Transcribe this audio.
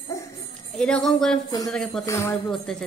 এরকম করে চলতে থাকে প্রতিদিন আমার উপর অত্যাচার।